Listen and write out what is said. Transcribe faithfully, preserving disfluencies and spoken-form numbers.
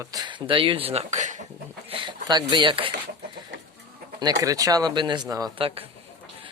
От, дають знак. Так би як не кричала би, не знала, так?